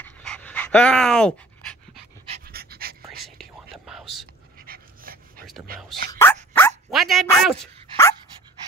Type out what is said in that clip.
Ow! Gracie, do you want the mouse? Where's the mouse? What that mouse?